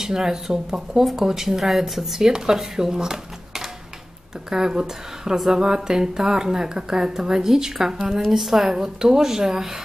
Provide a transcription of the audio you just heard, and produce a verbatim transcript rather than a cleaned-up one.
Очень нравится упаковка, очень нравится цвет парфюма. Такая вот розоватая, янтарная какая-то водичка. Нанесла его тоже.